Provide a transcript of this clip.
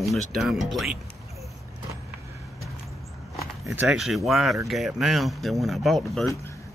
On this diamond plate. It's actually a wider gap now than when I bought the boat.